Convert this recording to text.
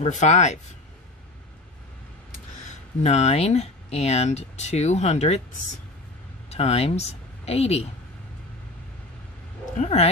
Number 5. 9 and 2 hundredths times 80. All right.